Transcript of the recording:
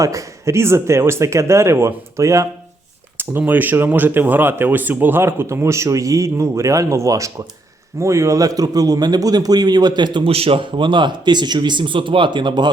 Так, різати ось таке дерево, то я думаю, що ви можете вграти ось цю болгарку, тому що їй, ну, реально важко. Мою електропилу ми не будемо порівнювати, тому що вона 1800 Вт і набагато.